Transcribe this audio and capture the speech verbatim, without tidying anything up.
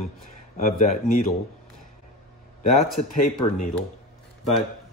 Of that needle. That's a taper needle, but